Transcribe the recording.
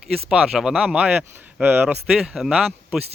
І спаржа, вона має рости на постійній.